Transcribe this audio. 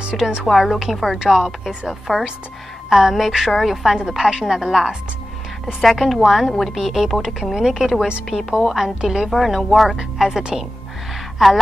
Students who are looking for a job is first, make sure you find the passion that lasts. The second one would be able to communicate with people and deliver and work as a team.